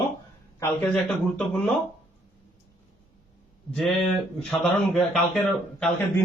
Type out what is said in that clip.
কালকে যে একটা গুরুত্বপূর্ণ যে সাধারণ কালকের দিন।